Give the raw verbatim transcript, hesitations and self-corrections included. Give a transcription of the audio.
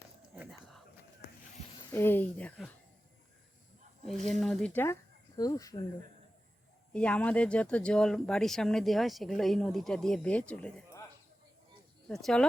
এই দেখো, এই দেখো, এই যে নদীটা খুব সুন্দর। এই আমাদের যত জল বাড়ির সামনে দিয়ে হয় সেগুলো এই নদীটা দিয়ে বেয়ে চলে যায়। তো চলো।